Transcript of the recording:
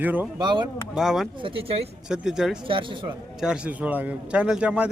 0 52 52 47 47 416. 416. चॅनलच्या माध्यम.